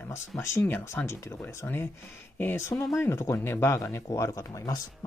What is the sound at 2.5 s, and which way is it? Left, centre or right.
Speech, left.